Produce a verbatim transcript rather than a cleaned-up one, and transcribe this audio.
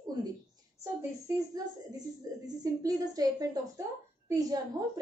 ఉంది. So this is the this is this is simply the statement of the pigeon hole.